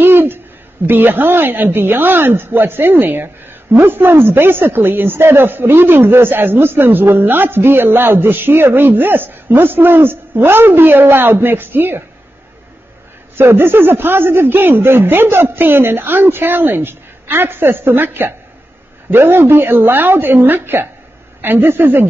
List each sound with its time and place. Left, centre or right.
0.0 s hoot: right
0.8 s speech: right
13.4 s speech: right